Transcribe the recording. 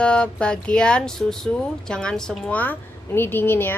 Sebagian susu, jangan semua, ini dingin ya.